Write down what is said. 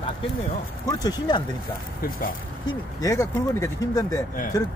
낫겠네요. 그렇죠. 힘이 안 드니까. 그러니까. 힘이 얘가 굵으니까 힘든데 네. 저는.